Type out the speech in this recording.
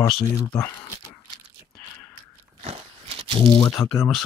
Pasilta. Uudet hakemassa.